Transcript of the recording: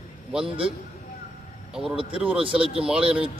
வந்து அவரோட திருவுருவ சிலைக்கு மாலை அணிவித்து.